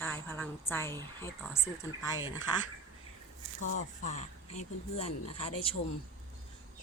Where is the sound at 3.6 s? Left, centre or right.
Left.